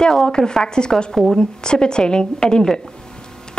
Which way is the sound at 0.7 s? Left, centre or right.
Left.